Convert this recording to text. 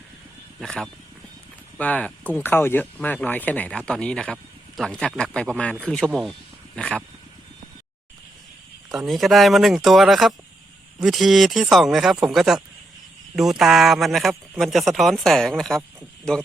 นะครับ ว่ากุ้งเข้าเยอะมากน้อยแค่ไหนแล้วตอนนี้นะครับ หลังจากดักไปประมาณครึ่งชั่วโมงนะครับ ตอนนี้ก็ได้มาหนึ่งตัวแล้วครับ วิธีที่สองนะครับ ผมก็จะดูตามันนะครับ มันจะสะท้อนแสงนะครับ ดวง